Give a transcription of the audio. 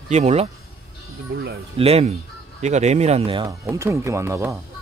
얘 몰라? 몰라요. 램. 얘가 램이란 애야. 엄청 인기 많나봐.